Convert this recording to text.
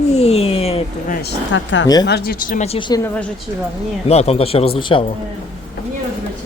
Nie, weź, tata. Nie? Masz gdzie trzymać, już jedno wyrzuciłam. Nie. No, a tamta się rozleciało. Nie rozleciało.